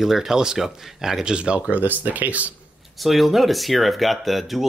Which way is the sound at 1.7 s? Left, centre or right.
Right.